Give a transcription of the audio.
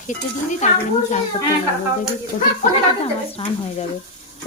খেতে দিয়ে দিই, তারপরে আমি স্নান করতে যাবো। ওদের খেতে খেতে আমার স্নান হয়ে যাবে।